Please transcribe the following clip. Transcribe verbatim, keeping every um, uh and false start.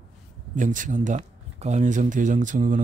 명칭한다. 과민성 대장증후군은.